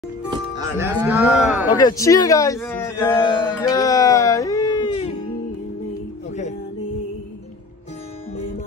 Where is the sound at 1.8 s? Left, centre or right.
Centre.